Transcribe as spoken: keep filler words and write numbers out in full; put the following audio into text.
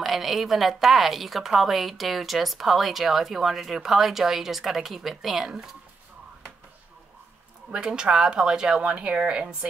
And even at that, you could probably do just polygel. If you want to do polygel, you just got to keep it thin. We can try a polygel one here and see.